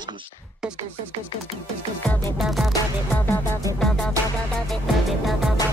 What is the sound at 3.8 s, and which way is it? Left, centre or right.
Music, centre.